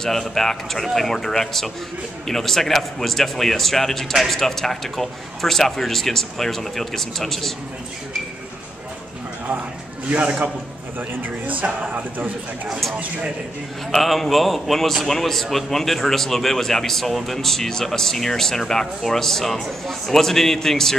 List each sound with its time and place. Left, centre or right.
0.0 s a man's voice: centre
10.0 s a man's voice: right
11.0 s a man's voice: right
13.9 s a man's voice: centre